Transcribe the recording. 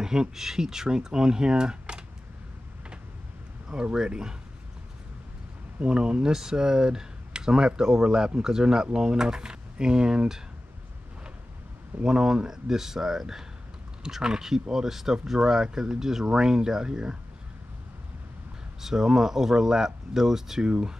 Heatshrink on here already. One on this side, so I'm gonna have to overlap them because they're not long enough, and one on this side. I'm trying to keep all this stuff dry because it just rained out here. So I'm gonna overlap those two.